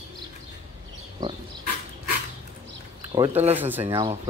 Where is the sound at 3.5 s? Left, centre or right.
Centre.